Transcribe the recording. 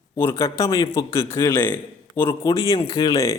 ஒரு கட்டமைப்புக்கு கீழே, ஒரு கொடியின் கீழே.